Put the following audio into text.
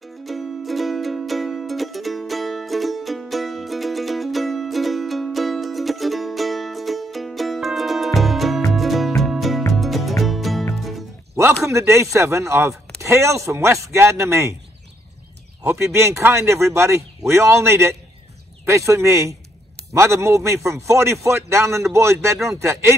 Welcome to day 7 of Tales from West Gardiner, Maine. Hope you're being kind, everybody. We all need it, especially me. Mother moved me from 40 foot down in the boys' bedroom to 8